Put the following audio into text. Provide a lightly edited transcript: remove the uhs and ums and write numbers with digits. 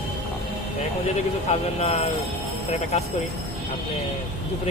এখন যেহেতু কিছু খাবেন না, তাহলে একটা কাজ করি, আপনি দুপুরে।